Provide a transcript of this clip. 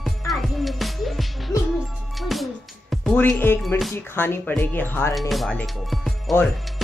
आधी मिर्ची नहीं, मिर्ची पूरी मिर्ची, पूरी एक मिर्ची खानी पड़ेगी हारने वाले को। और।